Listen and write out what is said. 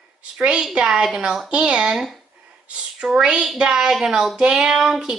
Straight diagonal in, straight diagonal down, keep